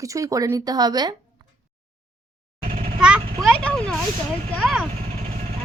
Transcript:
কিছুই করে নিতে হবে। হ্যাঁ, ওই তো, ওই তো, ওই তো।